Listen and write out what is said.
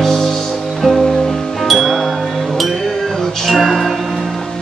And I will try.